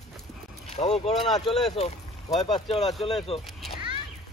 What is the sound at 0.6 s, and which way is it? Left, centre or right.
Vehicle, left.